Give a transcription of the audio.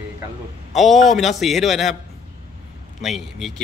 กันหลุด โอ้มีน็อตสีให้ด้วยนะครับ นี่มีเกียร์